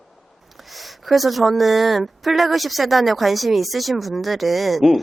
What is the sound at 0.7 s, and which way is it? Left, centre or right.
Speech, centre.